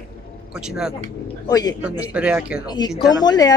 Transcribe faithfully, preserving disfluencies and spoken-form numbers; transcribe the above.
cochinadas no. Oye, Entonces me esperé a que lo ¿y cómo le